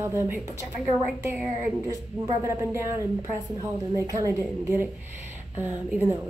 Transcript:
Them, hey, put your finger right there and just rub it up and down and press and hold, and they kind of didn't get it, even though it